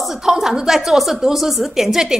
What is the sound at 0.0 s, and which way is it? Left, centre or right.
A woman's voice, centre.